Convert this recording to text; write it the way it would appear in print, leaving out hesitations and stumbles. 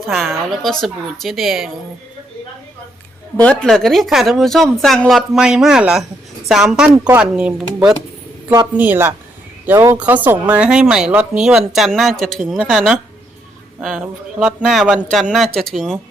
ขาวแล้วก็สบู่เจ๊แดง เบิร์ดเลยก็นี่ค่ะท่านผู้ชมสั่งล็อตใหม่มาล่ะ3,000ก้อนนี่เบิร์ดล็อตนี่ล่ะ เดี๋ยวเขาส่งมาให้ใหม่ล็อตนี้วันจันทร์น่าจะถึงนะคะเนาะ ล็อตหน้าวันจันทร์น่าจะถึง